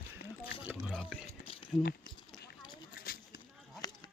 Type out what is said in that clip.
Ito, grabe. Ano?